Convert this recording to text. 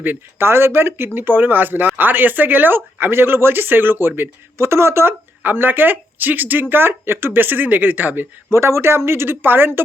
তাহলে দেখবেন kidney problem আসবে না। আর এসে গেলেও আমি যেগুলো বলছি সেগুলো করবেন। প্রথমত আপনাকে চিক্স ড্রিঙ্কার একটু বেশি দিন রেখে দিতে হবে। মোটামুটি আপনি যদি পারেন তো।